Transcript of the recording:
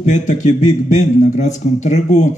Petak je Big Band na Gradskom trgu.